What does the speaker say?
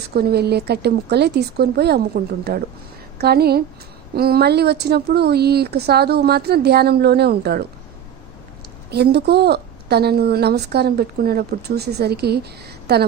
తీసుకొని వెళ్ళే కట్టె ముక్కలే తీసుకొని పోయి అమ్ముకుంటుంటాడు. కానీ మళ్ళీ వచ్చినప్పుడు ఈ సాధువు మాత్రం ధ్యానంలోనే ఉంటాడు. ఎందుకో తనను నమస్కారం పెట్టుకునేటప్పుడు చూసేసరికి తన